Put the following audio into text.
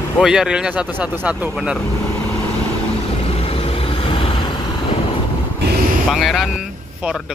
Oh iya, realnya 111 bener. Pangeran for the